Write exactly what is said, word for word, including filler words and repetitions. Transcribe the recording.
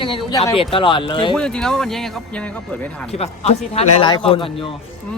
ยังไงยังไง อัปเดตตลอดเลย พูดจริงๆแล้วว่าวันนี้ยังไงก็ยังไงก็เปิดไม่ทัน คิดว่าเอาสิท่าน หลายๆคน กันอยู่